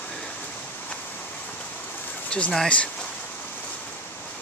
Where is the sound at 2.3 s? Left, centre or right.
Left.